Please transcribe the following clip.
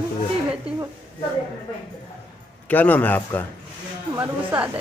बेटी हो। क्या नाम है आपका? हमार उषा।